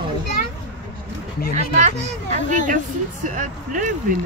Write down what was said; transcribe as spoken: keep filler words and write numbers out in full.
Mir nicht machen. Das sind äh, Löwen.